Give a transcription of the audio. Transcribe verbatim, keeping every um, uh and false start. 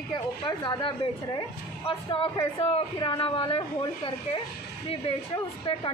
के ऊपर ज़्यादा बेच रहे और स्टॉक है सो किराना वाले होल्ड करके भी बेच रहे, उस पर।